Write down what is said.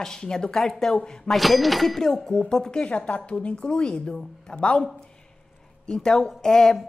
Taxinha do cartão, mas você não se preocupa porque já tá tudo incluído, tá bom? Então, é.